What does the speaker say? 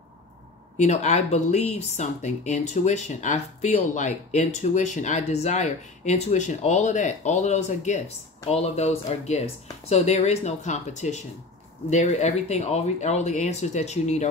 You know, I believe something, intuition. I feel like intuition. I desire intuition. All of that. All of those are gifts. All of those are gifts. So there is no competition. There, everything, all the answers that you need are